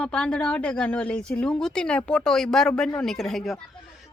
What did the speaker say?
પાંદડા અડેગા નો લે છે, લુંગ ઉતી ને પોટો એ બારોબર નો નીકળે ગયો.